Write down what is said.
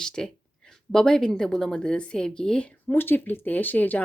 Baba evinde bulamadığı sevgiyi bu çiftlikte yaşayacağını.